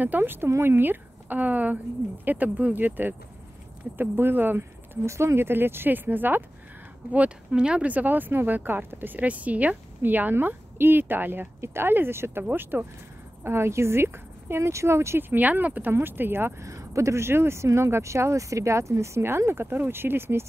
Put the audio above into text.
О том, что мой мир, это было там, условно, где-то лет 6 назад, вот, у меня образовалась новая карта, то есть Россия, Мьянма и Италия. Италия за счет того, что язык я начала учить, Мьянма, потому что я подружилась и много общалась с ребятами с Мьянмы, которые учились вместе.